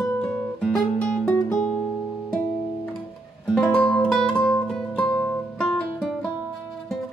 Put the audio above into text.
(no speech)